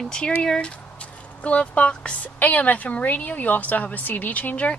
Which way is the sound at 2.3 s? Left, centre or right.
Left.